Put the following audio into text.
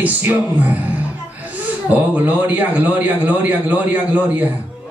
Bendición. Oh, gloria, gloria, gloria, gloria, gloria.